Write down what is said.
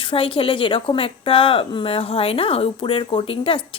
fry খেলে যেরকম একটা হয় না ওই উপরের কোটিংটা,